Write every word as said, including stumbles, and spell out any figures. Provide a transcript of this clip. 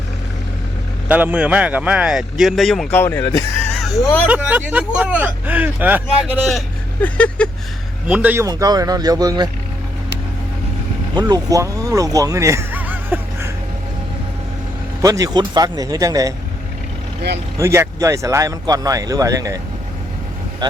แต่ละมือมากกับมายืนได้อยู่หม่องเก่าเนี่ยแหละ โอ้ยมายืนที่พูดเลย มากันเลย หมุนได้อยู่หม่องเก่าเนี่ยเนาะเหลียวเบิ่งเลย หมุนลูกขวงลูกขวงอยู่นี่ เพิ่นสิคุ้นฟักนี่คือจังได แม่น คือแยกย่อยสลายมันก่อนหน่อยหรือว่าจังได ฮะ